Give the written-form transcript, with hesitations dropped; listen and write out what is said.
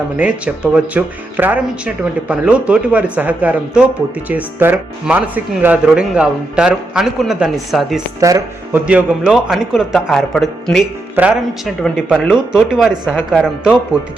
అనే చెప్పవచ్చు. ప్రారంభించినటువంటి పనులు తోటివారి సహకారంతో పూర్తి చేస్తారు. మానసికంగా దృఢంగా ఉంటారు. అనుకున్న దాన్ని సాధిస్తారు. ఉద్యోగంలో అనుకూలత ఏర్పడుతుంది. ప్రారంభించినటువంటి పనులు తోటివారి సహకారంతో పూర్తి.